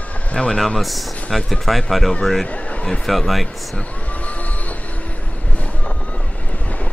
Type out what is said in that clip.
That one almost knocked the tripod over, it felt like, so.